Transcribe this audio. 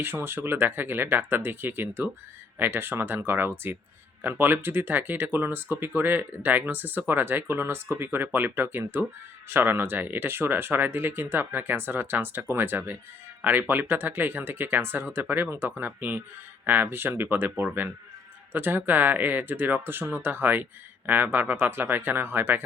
সমস্যাগুলো দেখা গেলে ডাক্তার দেখিয়ে কিন্তু এটার সমাধান করা উচিত। কারণ পলিপ যদি থাকে, এটা কোলোনোস্কোপি করে ডায়াগনোসিসও করা যায়। কোলোনোস্কোপি করে পলিপটাও কিন্তু সরানো যায়। এটা সরায় দিলে কিন্তু আপনার ক্যান্সার হওয়ার চান্সটা কমে যাবে। আর এই পলিপটা থাকলে এখান থেকে ক্যান্সার হতে পারে এবং তখন আপনি ভীষণ বিপদে পড়বেন। তো যাই হোক, যদি রক্তশূন্যতা হয়, বারবার পাতলা পায়খানা হয়, পায়খানা।